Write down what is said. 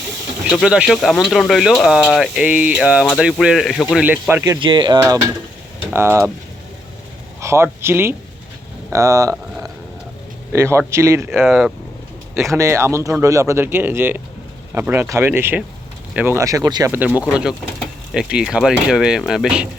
সুপ্রিয় দর্শক, আমন্ত্রণ রইল এই মাদারীপুরের শকুনি লেক পার্কের যে হট চিলি, এই হট চিলির এখানে আমন্ত্রণ রইল আপনাদেরকে যে আপনারা খাবেন এসে, এবং আশা করছি আপনাদের মুখরোচক একটি খাবার হিসেবে বেশ।